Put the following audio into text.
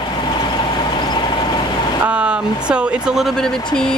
So it's a little bit of a tease.